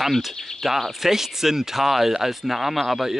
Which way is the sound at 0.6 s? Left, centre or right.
Centre.